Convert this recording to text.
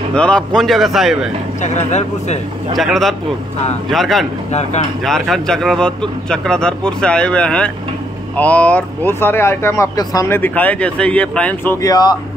दादा आप कौन जगह से आए हुए हैं? चक्रधरपुर से। चक्रधरपुर, हाँ। झारखंड। झारखंड। झारखंड चक्रधरपुर से आए हुए हैं। और बहुत सारे आइटम आपके सामने दिखाए, जैसे ये फ्राइम्स हो गया,